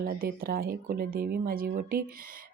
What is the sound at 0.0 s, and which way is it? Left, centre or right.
Speech, right.